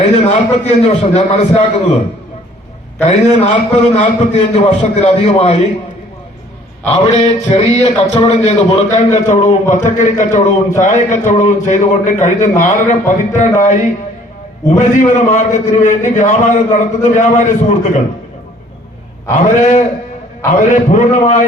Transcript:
കഴിഞ്ഞ 45 വർഷം ഞാൻ മനസ്സിലാക്കുന്നത്, കഴിഞ്ഞ 40-45 വർഷത്തിലധികമായി അവിടെ ചെറിയ കച്ചവടം ചെയ്ത് മുറുക്കാൻ കച്ചവടവും പച്ചക്കറി കച്ചവടവും ചായ കച്ചവടവും ചെയ്തുകൊണ്ട് കഴിഞ്ഞ 4.5 പതിറ്റാണ്ടായി ഉപജീവന മാർഗത്തിന് വേണ്ടി വ്യാപാരം നടത്തുന്ന വ്യാപാരി സുഹൃത്തുക്കൾ, അവരെ പൂർണ്ണമായി.